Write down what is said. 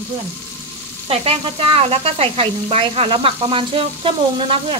เพื่อน ใส่แป้งข้าวเจ้าแล้วก็ใส่ไข่หนึ่งใบค่ะแล้วหมักประมาณชั่วโมงนึงนะเพื่อน